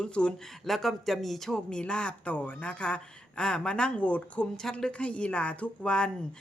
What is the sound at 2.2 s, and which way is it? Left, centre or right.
A woman's voice, left.